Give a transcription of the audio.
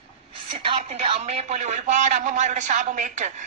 സിദ്ധാർത്ഥിന്റെ അമ്മയെ പോലെ ഒരുപാട് അമ്മമാരുടെ ശാപമേറ്റ്.